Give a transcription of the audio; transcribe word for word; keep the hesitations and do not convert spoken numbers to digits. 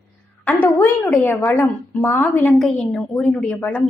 அந்த ஊரினுடைய வளம், மாவிலங்கை என்னும் ஊரினுடைய வளம்.